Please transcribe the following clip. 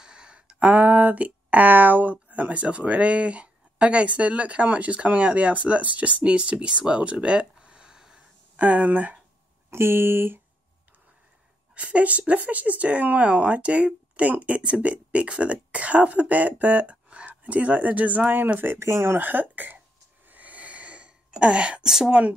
Ah, the owl. I hurt myself already. Okay, so look how much is coming out of the owl. So that just needs to be swelled a bit. The fish is doing well. I do think it's a bit big for the cup a bit, but I do like the design of it being on a hook. Swan.